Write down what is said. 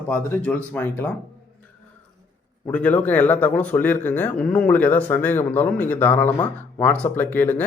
பார்த்துட்டு ஜுவல்ஸ் வாங்கிக்கலாம். முடிஞ்ச அளவுக்கு எல்லா தகவலும் சொல்லியிருக்குங்க. இன்னும் உங்களுக்கு ஏதாவது சந்தேகம் இருந்தாலும் நீங்கள் தாராளமாக வாட்ஸ்அப்பில் கேளுங்க.